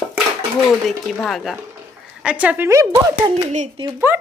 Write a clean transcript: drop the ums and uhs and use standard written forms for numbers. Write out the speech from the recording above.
वो देखिए भागा। अच्छा फिर मैं बॉटल ले लेती हूँ।